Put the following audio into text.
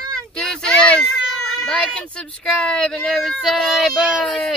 Deuces! Like and subscribe and never say bye.